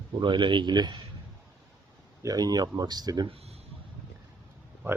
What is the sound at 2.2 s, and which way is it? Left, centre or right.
Speech, right.